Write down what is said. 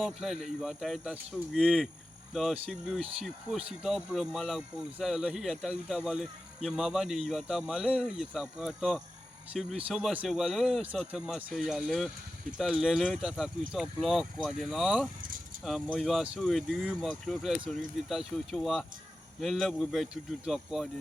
ဖျဲးဒီးယွၤတၢ်အဲၣ်တၢ်ဆိၣ်ဂ့ၤ ဒီးစံးဘျုးစံးဖှိၣ်စံးထီၣ်ပတြၢၤမၤလၤကပီၤကစၢ်ယွၤလၢဟ့ၣ်ယၤတၢ်ဂံၢ်တၢ်ဘါလၢ ယမၤဘၣ်န့ၢ်ယွၤတၢ်မၤလၢယသးပှၢ်တီၢ်, စံးဘျုးဆိဘၣ်စၢၤပှၤလၢဆီၣ်ထွဲမၤစၢၤယၤလၢ ယတၢ်လဲၤလၢတၢ်သးခုကစီၣ်ပျီကိးဂၤဒဲးလီၤ. မ်ယွၤဆိၣ်ဂ့ၤသု, မ်ခရံာ်အိၣ်ဖျဲၣ်စိၤန့ၢ်သုတၢ်ဆိၣ်ဂ့ၤဆိၣ်ဝါ လၢလၢပှဲၤပှဲၤထူထူတီၤကိးဂၤဒဲး.